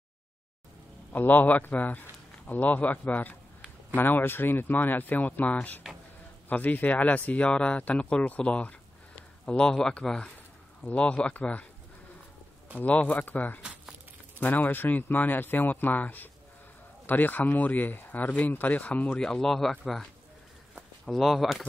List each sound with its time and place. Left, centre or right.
1.1 s speech: left
12.7 s speech: left
13.6 s crumpling: centre
14.4 s speech: left
19.0 s speech: centre